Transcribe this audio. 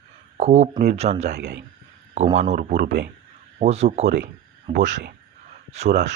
খুব নির্জন জায়গায় ঘুমানোর পূর্বে ওযু করে বসে সূরা।